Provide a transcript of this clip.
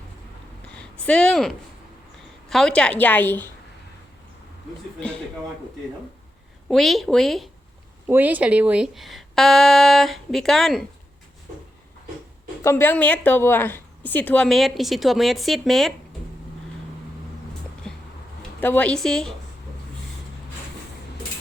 ซึ่งเขาจะใหญ่ Nous, c'est fenêtre quand même à côté, non? Oui, chérie, oui. Bigan. Combien mètres ตัวบัว Ici 3 mètres, ici 3 mètres, 6 mètres ตัวบัว ici.